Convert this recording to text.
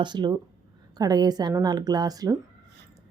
గ్లాసులు కడిగేసాను, 4 గ్లాసులు.